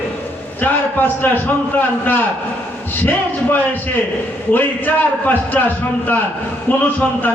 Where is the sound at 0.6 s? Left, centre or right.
Left.